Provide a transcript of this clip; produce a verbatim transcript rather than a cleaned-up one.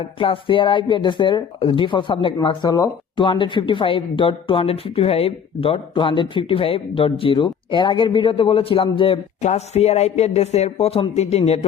Class C এর IP অ্যাড্রেসের default subnet mask হলো two hundred fifty five dot two hundred fifty five dot two hundred fifty five dot zero। এর আগের ভিডিওতে বলেছিলাম যে class C এর আইপি অ্যাড্রেসের প্রথম তিনটি নেটওয়ার্ক।